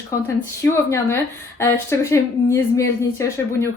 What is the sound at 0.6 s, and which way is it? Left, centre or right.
Speech, centre.